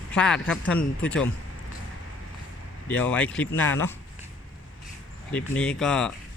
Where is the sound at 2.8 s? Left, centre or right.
Centre.